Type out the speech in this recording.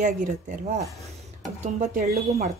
ಆಗಿರುತ್ತೆ ಅಲ್ವಾ, ಅದು ತುಂಬ ತೆಳ್ಳಗೂ.